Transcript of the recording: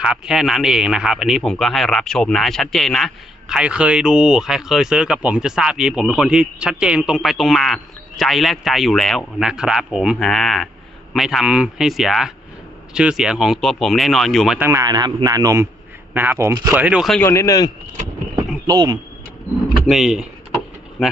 ครับแค่นั้นเองนะครับ อันนี้ผมก็ให้รับชมนะ ชัดเจนนะ ใครเคยดู ใครเคยซื้อกับผมจะทราบดี ผมเป็นคนที่ชัดเจนตรงไปตรงมาใจแลกใจอยู่แล้วนะครับผม ไม่ทำให้เสีย ชื่อเสียงของตัวผมแน่นอนอยู่มาตั้งนานนะครับ นานนมนะครับผมเปิดให้ดูเครื่องยนต์นิดนึง ตุ้ม นี่